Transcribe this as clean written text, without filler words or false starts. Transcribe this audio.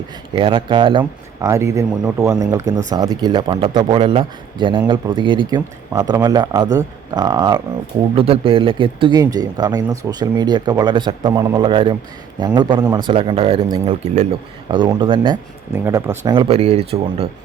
ഏറെക്കാലം ആ രീതിയിൽ മുന്നോട്ട് പോകാൻ നിങ്ങൾക്കിന്ന് സാധിക്കില്ല. പണ്ടത്തെ പോലല്ല, ജനങ്ങൾ പ്രതികരിക്കും. മാത്രമല്ല അത് കൂടുതൽ പേരിലേക്ക് എത്തുകയും ചെയ്യും. കാരണം ഇന്ന് സോഷ്യൽ മീഡിയ ഒക്കെ വളരെ ശക്തമാണെന്നുള്ള കാര്യം ഞങ്ങൾ പറഞ്ഞ് മനസ്സിലാക്കേണ്ട കാര്യം നിങ്ങൾക്കില്ലല്ലോ. അതുകൊണ്ട് തന്നെ നിങ്ങളുടെ പ്രശ്നങ്ങൾ പരിഹരിച്ചുകൊണ്ട്.